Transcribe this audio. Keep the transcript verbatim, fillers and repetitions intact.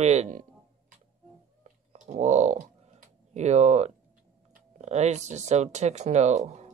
Whoa, your eyes is so techno.